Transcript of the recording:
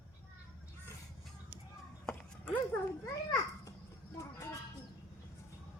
আমার।